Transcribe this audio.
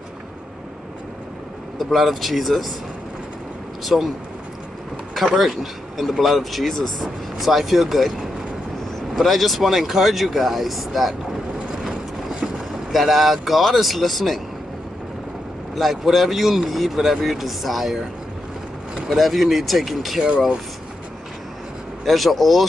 The blood of Jesus. So I'm covered in the blood of Jesus. So I feel good. But I just want to encourage you guys that God is listening. Like, whatever you need, whatever you desire, whatever you need taken care of, there's an old